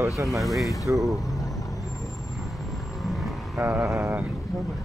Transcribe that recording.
I was on my way to